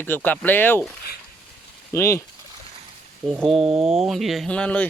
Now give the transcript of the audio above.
เกือบกลับแล้ว นี่ โอ้โหใหญ่ทั้งนั้นเลย